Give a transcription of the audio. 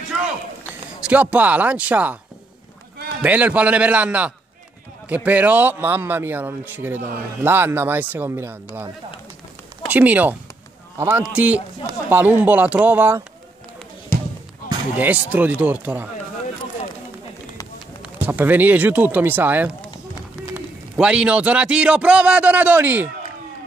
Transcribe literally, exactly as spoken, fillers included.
Schioppa, lancia. Bello il pallone per Lanna, che però, mamma mia, non ci credo. Lanna, ma stai combinando, Lanna. Cimino, avanti, Palumbo la trova. Il destro di Tortora. Sta per venire giù tutto, mi sa, eh. Guarino, zona tiro, prova Donadoni.